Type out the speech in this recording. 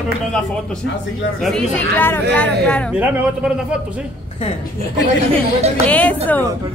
Una foto, ¿sí? Ah, sí, claro. Sí, sí, claro, claro, claro. Mira, me voy a tomar una foto, ¿sí? Eso.